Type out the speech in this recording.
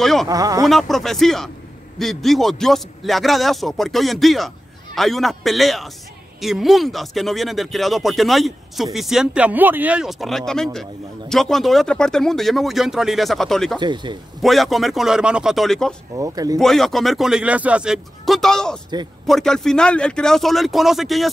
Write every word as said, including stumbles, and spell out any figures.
Yo, Ajá, ajá. Una profecía. Dijo, Dios le agrada eso, porque hoy en día hay unas peleas inmundas que no vienen del Creador, porque no hay suficiente amor en ellos, correctamente. No, no, no hay, no hay, no hay. Yo cuando voy a otra parte del mundo, yo, me voy, yo entro a la iglesia católica, Sí, sí. voy a comer con los hermanos católicos, Oh, qué lindo. Voy a comer con la iglesia, eh, con todos, Sí. porque al final el Creador solo él conoce quién es.